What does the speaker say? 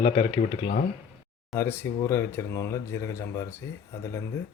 நல்லா பெரட்டி விட்டுக்கலாம். அரிசி ஊற வச்சுருந்தோம்ல, ஜீரக சம்பா அரிசி, அதுலேருந்து.